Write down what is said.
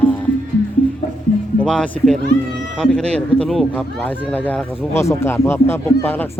เพราะว่าสิเป็นพระพิฆเนศพุทธรูปครับหลายสิ่งหลายอย่างแล้วก็หลวงพ่อสงกรานต์ครับตามปกปักรักษา